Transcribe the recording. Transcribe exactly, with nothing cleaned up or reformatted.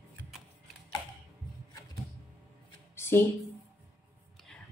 See?